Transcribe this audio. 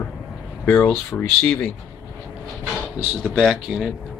Barrels for receiving. This is the back unit.